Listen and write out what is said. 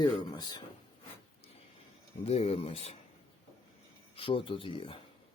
Дивимось. Дивимось. Що тут є?